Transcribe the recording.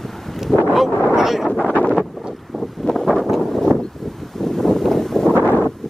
Hov, nej.